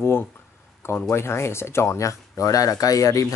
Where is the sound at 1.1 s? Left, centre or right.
Left.